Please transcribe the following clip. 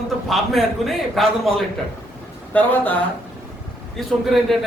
పాపమే అనుకుని ప్రార్థన మొదలెట్టాడు. తర్వాత ఈ సుంకరి ఏంటంటే